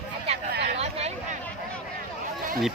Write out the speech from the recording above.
นี่